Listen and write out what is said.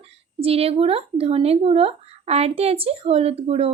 জিরে গুঁড়ো, ধনে গুঁড়ো আর দিয়েছি হলুদ গুঁড়ো।